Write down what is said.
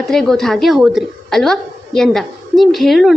ಜಾತ್ರೆಗೆ ಹೋದ ಹಾಗೆ ಹೋದ್ರಿ ಅಲ್ವಾ ಎಂದ. ನಿಮ್ಗೆ ಹೇಳೋಣ.